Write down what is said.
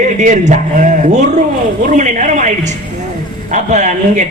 இருந்தா ஒரு மணி நேரம் ஆயிடுச்சு. அப்ப இங்க.